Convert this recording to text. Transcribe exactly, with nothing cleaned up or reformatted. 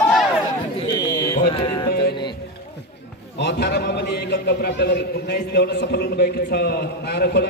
अठारमा पनि एक अङ्क प्राप्त गरी उन्नाइस ल्याउन सफल हुनुभएको छ ताराखोला।